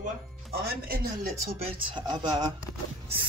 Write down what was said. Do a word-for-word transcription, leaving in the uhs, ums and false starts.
I'm in a little bit of a